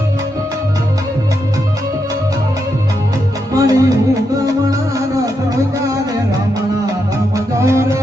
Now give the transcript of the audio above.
મારી ઉગમણા રથ રોકારે રમણા રમજો.